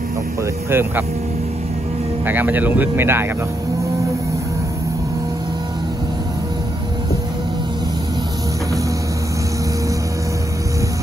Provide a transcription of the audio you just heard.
ต้องเปิดเพิ่มครับ แต่งั้นมันจะลงลึกไม่ได้ครับเนาะ